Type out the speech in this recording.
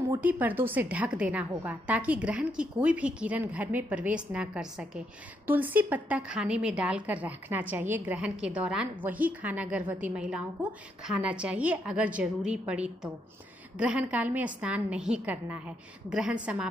मोटी पर्दों से ढक देना होगा ताकि ग्रहण की कोई भी किरण घर में प्रवेश न कर सके। तुलसी पत्ता खाने में डालकर रखना चाहिए। ग्रहण के दौरान वही खाना गर्भवती महिलाओं को खाना चाहिए अगर जरूरी पड़ी तो। ग्रहण काल में स्नान नहीं करना है। ग्रहण समाप्त।